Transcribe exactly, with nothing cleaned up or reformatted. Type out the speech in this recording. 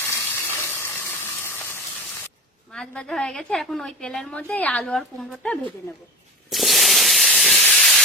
মাছ ভাজা হয়ে গেছে, এখন ওই তেলের মধ্যে এই আলু আর কুমড়োটা ভেজে নেব।